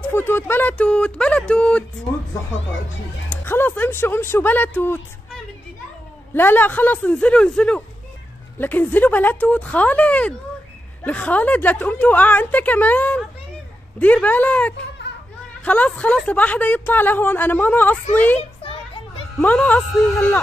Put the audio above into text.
توت بلا توت بلا توت. توت زحطة. خلص امشوا امشوا بلا توت. لا لا خلص انزلوا انزلوا. لك انزلوا بلا توت. خالد، لك خالد لا تقوم توقع انت كمان، دير بالك. خلاص خلاص لا بقى حدا يطلع لهون، أنا ما ناقصني، ما ناقصني هلا.